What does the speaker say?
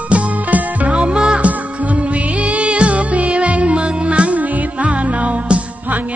နဝ်ꩻမꩻ ခွန်ဝီယို ဖေႏဝဲင်ꩻမွိုင်နင်ꩻနေတာနဝ်ꩻ ဖင